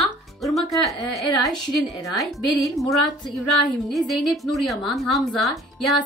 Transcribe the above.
Irmak Eray, Şirin Eray, Beril, Murat İbrahimli, Zeynep Nuryaman, Hamza, Yasin.